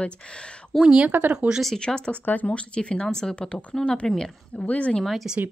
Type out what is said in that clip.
У некоторых уже сейчас, так сказать, может идти финансовый поток. Ну, например, вы занимаетесь.